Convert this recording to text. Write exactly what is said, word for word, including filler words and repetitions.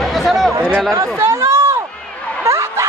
Dele al arco. ¡Marcelo!